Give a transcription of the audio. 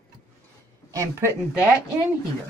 And putting that in here.